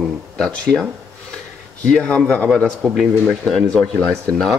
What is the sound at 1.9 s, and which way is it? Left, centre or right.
Speech, centre.